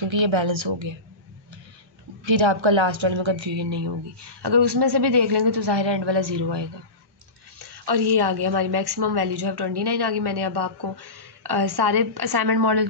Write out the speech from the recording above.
क्योंकि ये बैलेंस हो गया, फिर आपका लास्ट वाले में कंफ्यूजन नहीं होगी। अगर उसमें से भी देख लेंगे तो ज़ाहिर एंड वाला 0 आएगा। और ये आ गया हमारी मैक्सिमम वैल्यू जो है 29 आ गई। मैंने अब आपको सारे असाइनमेंट मॉडल।